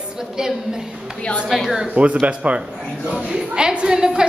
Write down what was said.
With them. We all did. What was the best part? Answering the questions.